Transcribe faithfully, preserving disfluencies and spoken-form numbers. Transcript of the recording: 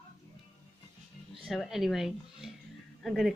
So anyway, I'm going to